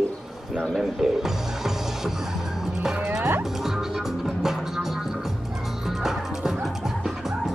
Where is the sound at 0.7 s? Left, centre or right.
Centre.